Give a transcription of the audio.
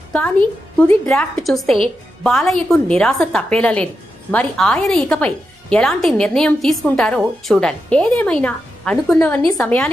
కానీ తుది డ్రాఫ్ట్ చూస్తే బాలయ్యకు నిరాశ తప్పేలా లేదు. మరి ఆయన ఇకపై ఎలాంటి నిర్ణయం తీసుకుంటారో చూడాలి. ఏదేమైనా అనుకున్నవన్నీ సమయానికి.